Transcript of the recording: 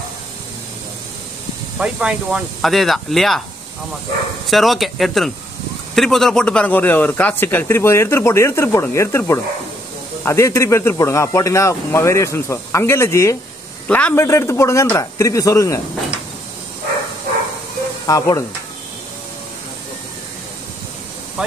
5.1. அதே தான் இல்லையா? ஆமாம் சார். சரி, ஓகே, எடுத்துருங்க. திருப்பி ஒரு தடவை போட்டு பாருங்க. ஒரு கிராஸ் செக். திருப்பி எடுத்துட்டு போடு, எடுத்துட்டு போடுங்க, எடுத்துட்டு போடுங்க. அதே திருப்பி எடுத்துட்டு போடுங்க. போட்டீங்கன்னா வேரியேஷன்ஸ் வரும். அங்கே இல்லை G, clamp metre எடுத்து போடுங்கன்ற. திருப்பி சொருகுங்க. போடுங்க.